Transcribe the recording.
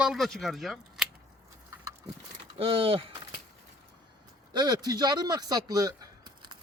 Balı da çıkaracağım. Evet, ticari maksatlı.